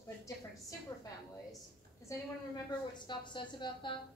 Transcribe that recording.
but different superfamilies. Does anyone remember what Skop says about that?